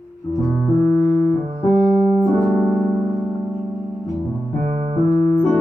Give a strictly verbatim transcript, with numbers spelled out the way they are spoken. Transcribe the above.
(no speech)